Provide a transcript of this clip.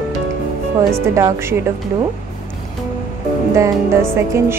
First the dark shade of blue, then the second